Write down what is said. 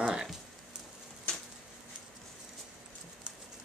Alright.